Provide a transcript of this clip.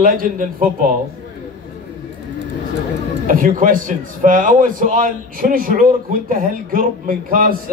Legend in football. A few questions. فأول سؤال، شنو شعورك وانت هالقرب من كاس؟